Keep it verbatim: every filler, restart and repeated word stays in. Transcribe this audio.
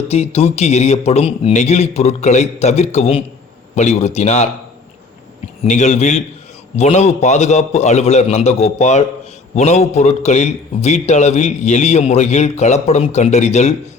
தூக்கி எறியப்படும் நெகிழி பொருட்களை தவிர்க்கவும் வலியுறுத்தினார். நிகழ்வில் உணவு பாதுகாப்பு அலுவலர் நந்தகோபால் உணவுப் பொருட்களில் வீட்டளவில் எளிய முறையில் கலப்படம் கண்டறிதல்.